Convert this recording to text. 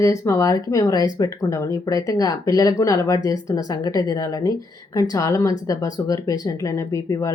చేసి మా వారికి మేము రైస్ పెట్టుకుంటాము. ఇప్పుడైతే ఇంకా పిల్లలకు కూడా అలవాటు చేస్తున్న సంగటే తినాలని. కానీ చాలా మంచిదబ్బా, షుగర్ పేషెంట్లైనా బీపీ.